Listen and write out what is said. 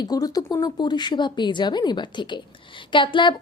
গুরুত্বপূর্ণ পরিষেবা পেয়ে যাবেন এবার থেকে। Cath lab.